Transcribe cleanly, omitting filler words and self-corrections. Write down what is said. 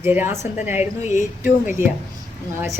ജരാസന്ധനായിരുന്നു ഏറ്റവും വലിയ.